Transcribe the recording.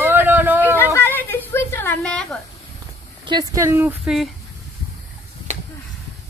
Oh là là. Une baleine échouée sur la mer. Qu'est-ce qu'elle nous fait?